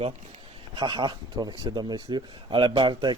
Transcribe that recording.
Haha, człowiek się domyślił, ale Bartek.